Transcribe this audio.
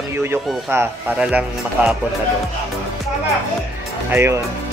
Yuyuko ka para lang makapunta doon. Ayun.